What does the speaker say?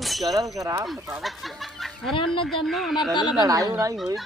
करल करा, बतावत हिया। अरे हम ना जब ना हमार ताला बंद लड़ाई उड़ाई होई।